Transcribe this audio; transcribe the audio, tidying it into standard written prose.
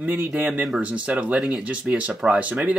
many damn members instead of letting it just be a surprise. So maybe